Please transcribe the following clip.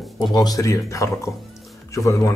وابغاه سريع تحركه. شوف الألوان.